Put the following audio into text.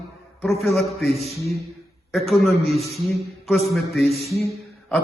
Профілактичні, економічні, косметичні, а